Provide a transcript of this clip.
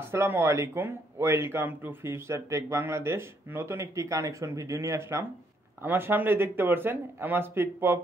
আসসালামু আলাইকুম, welcome to Future Tech Bangladesh. নতুন একটি কানেকশন ভিডিও নিয়ে আসলাম। আমার সামনে দেখতে পাচ্ছেন অ্যামাজফিট পপ।